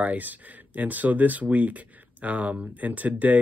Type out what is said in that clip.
Christ. And so this week and today,